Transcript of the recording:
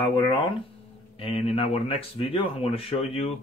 Power it on, and in our next video I'm going to show you